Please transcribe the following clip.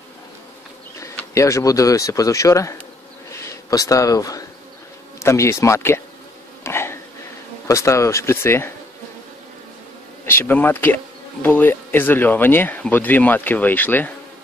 Я вже був дивився позавчора, поставив, там є матки, поставив шприци, щоб матки були ізольовані, бо дві матки вийшли.